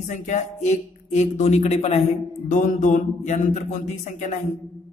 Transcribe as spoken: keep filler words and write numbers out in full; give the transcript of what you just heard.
संख्या एक एक दोन्हीकडे पण आहे, दोन दोन, यानंतर कोणतीही संख्या नाही.